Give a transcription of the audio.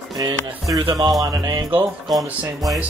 And I threw them all on an angle, going the same way.